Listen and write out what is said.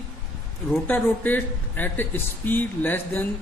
Rotor rotates at a speed less than